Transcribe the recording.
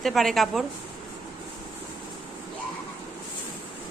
পারে কাপড়।